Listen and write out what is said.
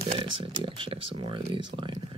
Okay, so I do actually have some more of these lying around.